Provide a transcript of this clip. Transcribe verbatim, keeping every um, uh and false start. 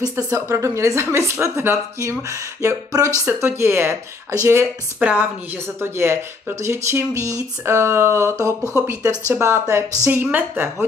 Byste se opravdu měli zamyslet nad tím, jak, proč se to děje a že je správný, že se to děje, protože čím víc uh, toho pochopíte, vstřebáte, přijmete.